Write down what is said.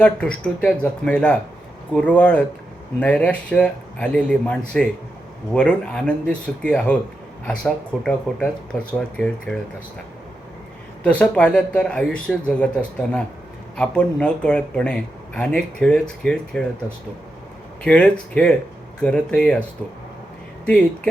ठुसठुत्या जखमेला कुरवाळत नैराश्य आलेली माणसे वरून आनंदी सुखी आहोत असा खोटा खोटाच फसवा खेळ खेळत असतात. तसं पाहिलं तर आयुष्य जगत असताना आपण नकळतपणे अनेक खेळच खेळ खेळत असतो, खेळच खेळ करतही असतो. ती इतक्या.